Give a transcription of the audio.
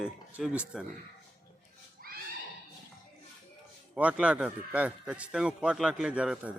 చూపిస్తాను. పోట్లాట ఖచ్చితంగా పోట్లాటలే జరుగుతుంది.